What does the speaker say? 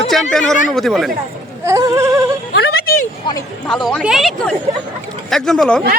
Champion হওয়ার অনুভূতি বলেন। অনুভূতি অনেক ভালো, অনেক ভেরি গুড। একজন বলো।